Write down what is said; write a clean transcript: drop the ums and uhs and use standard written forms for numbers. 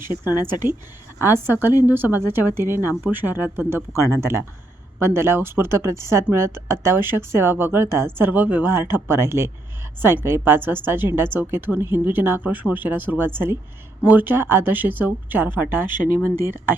निषेध करण्यासाठी आज सकल हिंदू समाजाच्या वतीने नामपूर शहरात बंद पुकारण्यात आला. बंदला उत्स्फूर्त प्रतिसाद मिळत अत्यावश्यक सेवा वगळता सर्व व्यवहार ठप्प राहिले. सायंकाळी 5 वाजता झेंडा चौक येथून हिंदू जन आक्रोश मोर्चाला सुरुवात झाली. मोर्चा आदर्श चौक, चारफाटा, शनी मंदिर.